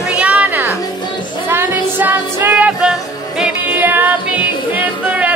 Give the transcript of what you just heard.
Rihanna. Sun it shines forever, baby, I'll be here forever.